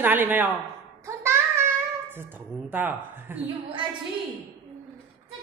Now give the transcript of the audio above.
哪里没有？通道啊。是通道。你又不爱去。